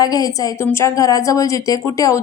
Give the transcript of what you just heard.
घ्यायचा आहे. तुमच्या घराजवळ जिथे कुठे.